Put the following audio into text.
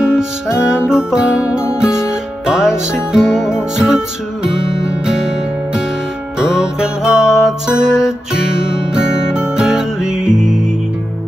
Handlebars, bicycles for two, broken-hearted jubilee.